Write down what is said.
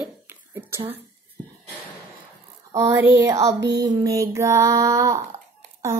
अच्छा। और ये अभी मेगा।